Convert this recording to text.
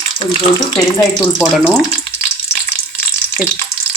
கொஞ்சோண்டு பெருங்காயத்தூள் போடணும்.